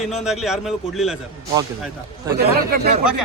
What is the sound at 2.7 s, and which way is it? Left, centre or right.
Speech, right.